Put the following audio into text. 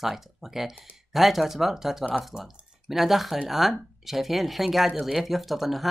title، okay. فهاي تعتبر أفضل. من ادخل الآن، شايفين الحين قاعد يضيف، يفترض انه.